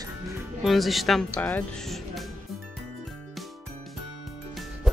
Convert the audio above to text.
Uns estampados.